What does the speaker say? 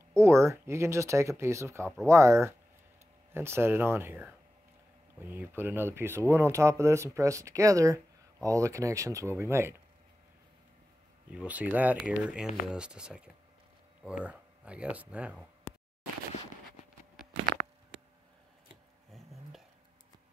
Or you can just take a piece of copper wire and set it on here. When you put another piece of wood on top of this and press it together, all the connections will be made. You will see that here in just a second. Or, I guess now. And